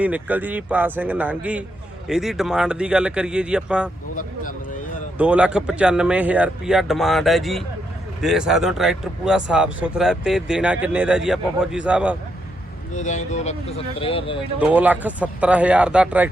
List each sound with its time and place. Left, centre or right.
0.0 s speech: centre
5.1 s speech: centre
12.9 s speech: left
14.6 s speech: centre